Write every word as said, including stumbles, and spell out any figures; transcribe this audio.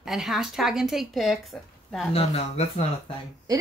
And hashtag and take pics. That is, No, no, that's not a thing. It